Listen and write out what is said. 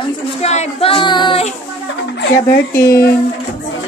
Subscribe. Bye! Kaya Berting.